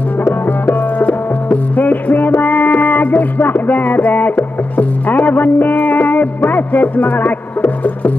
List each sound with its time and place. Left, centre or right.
0.5 s music: left